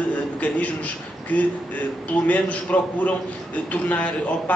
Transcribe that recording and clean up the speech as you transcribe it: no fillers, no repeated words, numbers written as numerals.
mecanismos que, pelo menos, procuram tornar